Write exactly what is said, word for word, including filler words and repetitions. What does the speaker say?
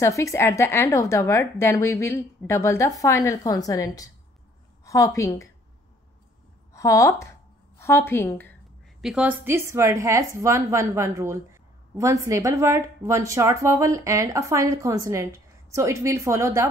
Suffix at the end of the word, then we will double the final consonant. Hopping, hop, hopping. Because this word has one one one rule. One syllable word, one short vowel and a final consonant. So it will follow the